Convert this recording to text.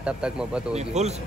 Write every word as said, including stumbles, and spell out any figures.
तब तक मोहब्बत होगी। फुल।